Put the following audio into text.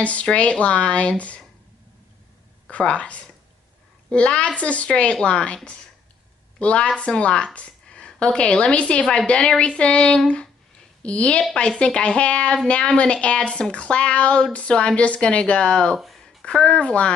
Straight lines, cross. Lots of straight lines. Lots and lots. Okay, let me see if I've done everything. Yep, I think I have. Now I'm going to add some clouds, so I'm just going to go curve line.